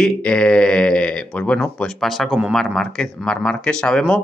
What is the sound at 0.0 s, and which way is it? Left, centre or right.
Speech, centre.